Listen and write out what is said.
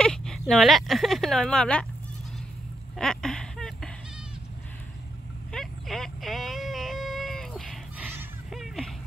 นอนแล้ว นอนหมอบแล้ว